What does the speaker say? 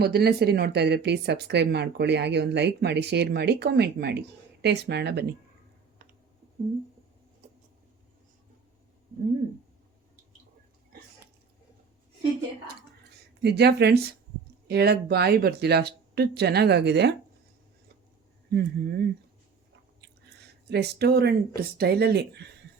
ಮೊದಲನೇ ಸರಿ ನೋಡ್ತಾ ಇದ್ದರೆ ಪ್ಲೀಸ್ ಸಬ್ಸ್ಕ್ರೈಬ್ ಮಾಡ್ಕೊಳ್ಳಿ. ಹಾಗೆ ಒಂದು ಲೈಕ್ ಮಾಡಿ, ಶೇರ್ ಮಾಡಿ, ಕಾಮೆಂಟ್ ಮಾಡಿ. ಟೇಸ್ಟ್ ಮಾಡೋಣ ಬನ್ನಿ. ನಿಜ ಫ್ರೆಂಡ್ಸ್, ಹೇಳಕ್ಕೆ ಬಾಯಿ ಬರ್ತಿಲ್ಲ, ಅಷ್ಟು ಚೆನ್ನಾಗಾಗಿದೆ. ರೆಸ್ಟೋರೆಂಟ್ ಸ್ಟೈಲಲ್ಲಿ.